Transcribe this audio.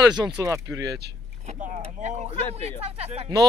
Leżąco na piór jedź. Lepiej jest. No.